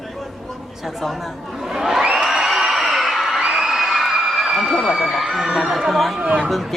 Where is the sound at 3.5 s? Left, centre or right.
Centre.